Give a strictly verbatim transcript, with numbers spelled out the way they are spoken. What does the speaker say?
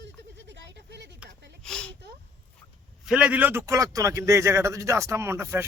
তুমি যদি গাড়িটা ফেলে দিতা তাহলে কি হতো? ফেলে দিলেও দুঃখ লাগতো না, কিন্তু এই জায়গাটাতে যদি আসতাম মনটা ফ্রেশ।